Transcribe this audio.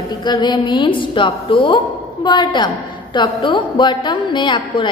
Vertical way means top to bottom. Top to bottom में आपको।